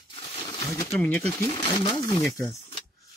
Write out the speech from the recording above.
Hay otra muñeca aquí. Hay más muñecas.